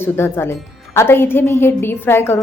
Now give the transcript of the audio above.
सुद्धा चालेल. आता इथे मी हे डीप फ्राय करून.